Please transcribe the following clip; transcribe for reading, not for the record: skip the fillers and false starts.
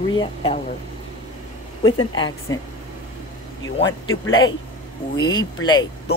Maria Eller with an accent. You want to play? We play.